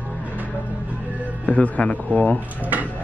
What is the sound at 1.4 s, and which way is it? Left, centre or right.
Speech, left.